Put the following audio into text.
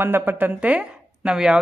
ಸಂಬಂಧಪಟ್ಟಂತೆ ನಾವು ಯಾವ.